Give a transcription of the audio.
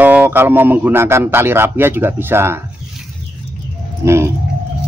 Kalau mau menggunakan tali rapia juga bisa. Nih.